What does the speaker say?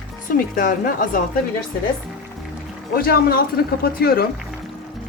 Su miktarını azaltabilirsiniz. Ocağımın altını kapatıyorum.